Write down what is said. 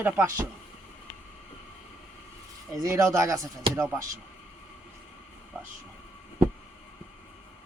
এটা 500। এই যে এটাও দাগ আছে ফ্রেন্ডস, এটাও 500, 500।